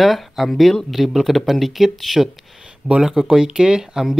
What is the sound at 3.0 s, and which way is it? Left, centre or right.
Speech, centre.